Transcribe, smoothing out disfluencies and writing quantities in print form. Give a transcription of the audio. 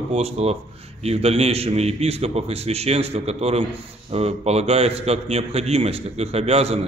Апостолов и в дальнейшем и епископов, и священства, которым полагается как необходимость, как их обязанность.